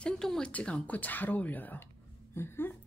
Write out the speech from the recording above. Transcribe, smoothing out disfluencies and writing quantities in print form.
생뚱맞지가 않고 잘 어울려요.